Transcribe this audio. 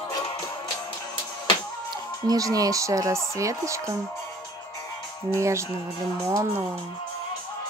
Нежнейшая расцветочка нежного лимонного.